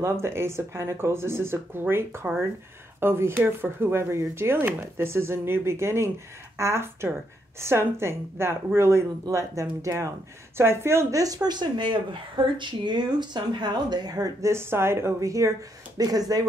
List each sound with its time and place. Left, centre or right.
0.0 s a woman's voice: right
14.5 s speech: right
16.0 s speech: right